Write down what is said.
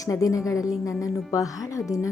ದಿನಗಳಲ್ಲಿ ನನ್ನನ್ನು ಬಹಳ ದಿನ.